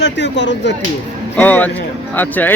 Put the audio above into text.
জাতীয়, করজ জাতীয়। ও আচ্ছা।